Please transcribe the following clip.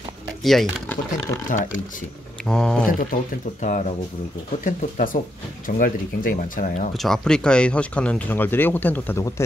이 아이. 호텐토타 H. 호텐토타 호텐토타라고 부르고 호텐토타 속 정갈들이 굉장히 많잖아요. 그렇죠. 아프리카에 서식하는 전갈들이 호텐토타들.